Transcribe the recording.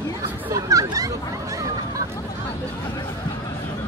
직선으로.